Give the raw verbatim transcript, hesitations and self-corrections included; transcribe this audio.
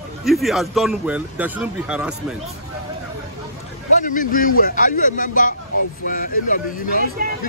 If he has done well, there shouldn't be harassment. What do you mean doing well? Are you a member of uh, any of the unions?